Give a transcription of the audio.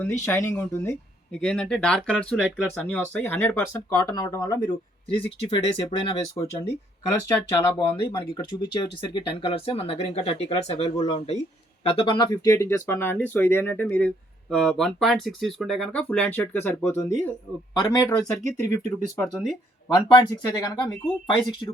ఉంది, షైనింగ్ ఉంటుంది. మీకు ఏంటంటే dark colours, light colours అన్నీ వస్తాయి. 100% కాటన్ అవడం వల్ల మీరు 365 డేస్ ఎప్పుడైనా వేసుకోవచ్చు అండి. కలర్స్ చార్ట్ చాలా బాగుంది. మనకి ఇక్కడ చూపించే వచ్చేసరికి 10 కలర్స్, మన దగ్గర ఇంకా 30 కలర్స్ అవైలబుల్లో ఉంటాయి. పెద్ద పన్నా 58 ఇంచెస్ పన్నా అండి. సో ఇదేంటంటే మీరు 1.6 తీసుకుంటే కనుక ఫుల్ హ్యాండ్ షర్ట్గా సరిపోతుంది. పర్ మీటర్ వచ్చేసరికి ₹350 పడుతుంది. 1.6 అయితే కనుక మీకు 560.